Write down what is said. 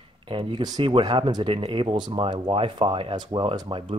And you can see what happens, it enables my Wi-Fi as well as my